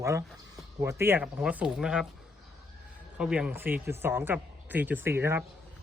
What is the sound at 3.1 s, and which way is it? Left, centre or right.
Speech, centre.